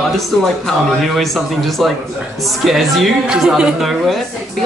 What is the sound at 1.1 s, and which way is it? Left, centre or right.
A woman's voice, centre.